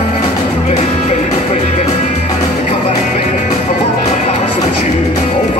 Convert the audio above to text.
Baby, baby, baby, come back, baby. I want the house with you.